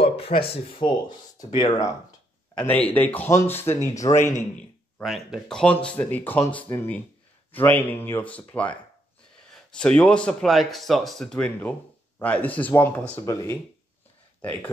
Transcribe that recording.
Oppressive force to be around. And they constantly draining you, right? They're constantly, constantly draining you of supply. So your supply starts to dwindle, right? This is one possibility that it could.